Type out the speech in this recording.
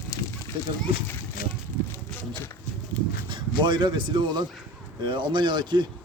Tekrar dur. Bu hayra vesile olan Almanya'daki